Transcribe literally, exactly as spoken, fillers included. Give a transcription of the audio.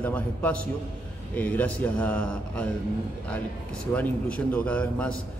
Más espacio, eh, gracias a, a, a que se van incluyendo cada vez más.